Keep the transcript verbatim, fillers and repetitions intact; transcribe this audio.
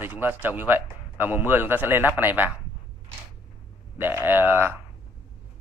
Thì chúng ta trồng như vậy, và mùa mưa chúng ta sẽ lên lắp cái này vào để.